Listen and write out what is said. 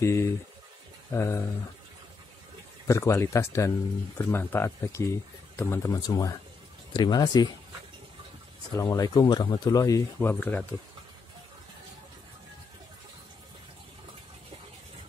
Lebih berkualitas dan bermanfaat bagi teman-teman semua. Terima kasih. Assalamualaikum warahmatullahi wabarakatuh.